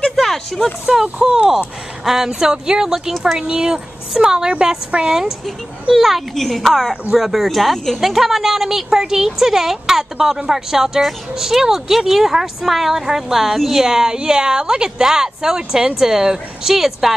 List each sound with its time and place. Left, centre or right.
0.1 s a sound: centre
0.9 s a woman's voice: right; by 6.2 s centre
6.3 s speech: centre
6.7 s speech: centre
8.0 s a woman's voice: centre